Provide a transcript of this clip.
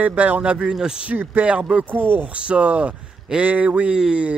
Eh ben, on a vu une superbe course. Et oui,